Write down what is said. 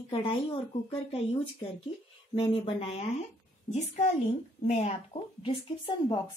कढ़ाई और कुकर का यूज करके मैंने बनाया है, जिसका लिंक मैं आपको डिस्क्रिप्शन बॉक्स।